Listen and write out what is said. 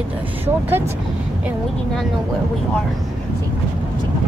The shortcuts, and we do not know where we are. See.